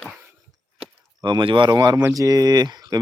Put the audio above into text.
म्हणजे वारंवार म्हणजे.